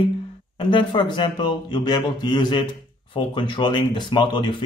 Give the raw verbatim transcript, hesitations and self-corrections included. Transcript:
And then, for example, you'll be able to use it for controlling the smart audio feature.